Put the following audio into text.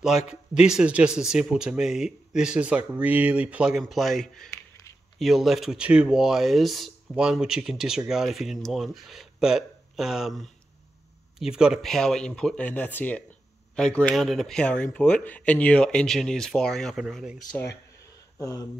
Like, this is just as simple to me. This is like really plug and play. You're left with two wires, one which you can disregard if you didn't want, but you've got a power input and that's it. A ground and a power input, and your engine is firing up and running. So